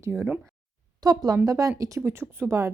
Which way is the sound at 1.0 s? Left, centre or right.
Right.